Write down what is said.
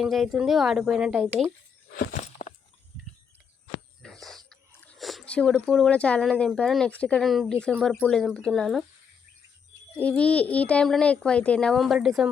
అవుతుంది, వాడిపోయినట్టు అవుతాయి. శివుడు పూలు కూడా చాలానే తెంపాను. నెక్స్ట్ ఇక్కడ నేను డిసెంబర్ పూలు తెంపుతున్నాను. ఇవి ఈ టైంలోనే ఎక్కువ అవుతాయి, నవంబర్ డిసెంబర్.